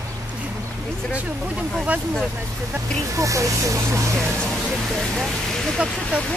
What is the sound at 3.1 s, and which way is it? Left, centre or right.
Speech, right.